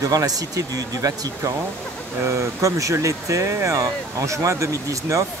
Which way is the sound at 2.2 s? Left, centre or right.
Right.